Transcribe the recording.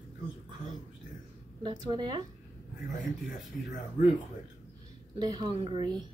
Those are crows there. That's where they are? They're gonna empty that feeder out real quick. They're hungry.